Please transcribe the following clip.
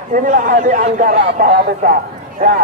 Inilah Ade Anggara para pemirsa. Ya.